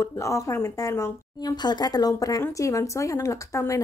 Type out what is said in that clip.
ល្អខ្លាំងមែនតើហ្មងខ្ញុំប្រើតែដំឡូងបារាំងជីវ៉ាន់ស៊ុយហើយនិងស្លឹកខ្ទឹមឯ។